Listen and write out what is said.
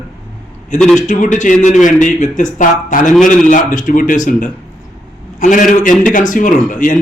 ഇത് ഡിസ്ട്രിബ്യൂട്ട് ചെയ്യുന്നതിന് വേണ്ടി വ്യത്യസ്ത തലങ്ങളിലുള്ള ഡിസ്ട്രിബ്യൂട്ടേഴ്സ് ഉണ്ട്. അങ്ങനെ ഒരു എൻഡ് കൺസ്യൂമറുണ്ട്. ഈ എൻഡ്